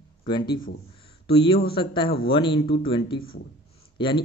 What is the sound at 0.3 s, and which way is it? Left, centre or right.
Speech, centre.